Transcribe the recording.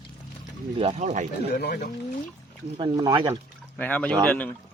เหลือเท่าไหร่ เหลือน้อยจัง มันน้อยจัง นะครับอายุเดือนหนึ่ง